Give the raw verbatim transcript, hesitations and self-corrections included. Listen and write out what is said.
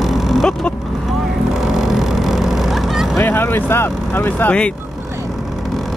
Wait, how do we stop? How do we stop? Wait.